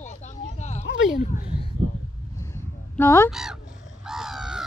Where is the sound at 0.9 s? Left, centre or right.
Left.